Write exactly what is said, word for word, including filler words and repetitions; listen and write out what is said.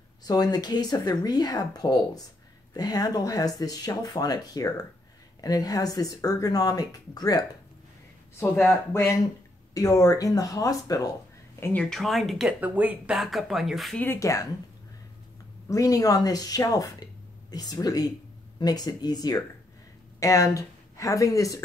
So in the case of the rehab poles, the handle has this shelf on it here, and it has this ergonomic grip so that when you're in the hospital and you're trying to get the weight back up on your feet again, leaning on this shelf is really makes it easier. And having this